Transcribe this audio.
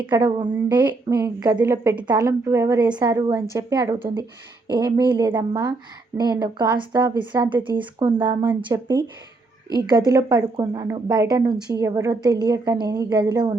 ఇక్కడ ఉండే మీ గదిలో పెట్టి తాళం ఎవరు వేశారు అని చెప్పి అడుగుతుంది. ఏమీ లేదమ్మా, నేను కాస్త విశ్రాంతి తీసుకుందామని చెప్పి ఈ గదిలో పడుకున్నాను. బయట నుంచి ఎవరో తెలియక నేను ఈ గదిలో.